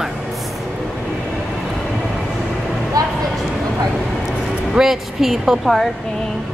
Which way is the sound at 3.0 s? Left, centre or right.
Right.